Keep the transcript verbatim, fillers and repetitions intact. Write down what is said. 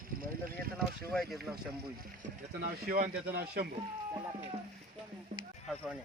बैलाचं याचं नाव शिव आहे, त्याचं नाव शंभू आहे. याचं नाव शिव आणि त्याचं नाव शंभू. हा सोन्या.